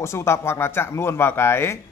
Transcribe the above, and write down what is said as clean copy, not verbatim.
Sưu tập hoặc là chạm luôn vào cái.